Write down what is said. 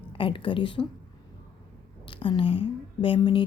Add કરીશું અને 2 minute.